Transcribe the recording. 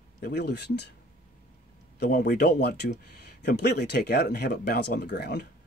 that we loosened, the one we don't want to completely take out and have it bounce on the ground.